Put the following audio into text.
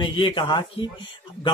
ये कहा कि।